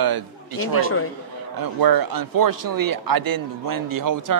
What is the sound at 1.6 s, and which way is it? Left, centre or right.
A man's voice, right.